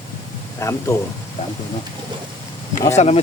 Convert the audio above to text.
สามตัว สามตัวเนาะเอาสั่นแล้วมา